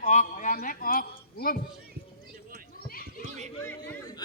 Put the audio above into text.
ออกพยายามแม็กออกรวม